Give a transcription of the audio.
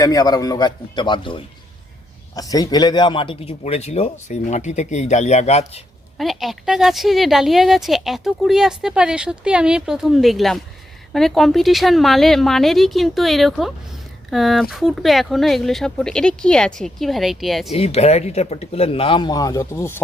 আমি আবার অন্য গাছ পুঁততে বাধ্য হই। আর সেই ফেলে দেওয়া মাটি কিছু পড়েছিল, সেই মাটি থেকে এই ডালিয়া গাছ। মানে একটা গাছে যে ডালিয়া গাছে এত কুড়ি আসতে পারে, সত্যি আমি এই প্রথম দেখলাম। মানে কম্পিটিশান মানেরই কিন্তু এরকম ফুটবে এখনও, এগুলো সব ফুটবে। এটা কি আছে, কি ভ্যারাইটি আছে? এই ভ্যারাইটিটার পার্টিকুলার নাম যতদূর।